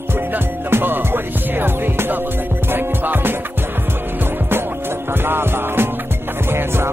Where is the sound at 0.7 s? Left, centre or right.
Right.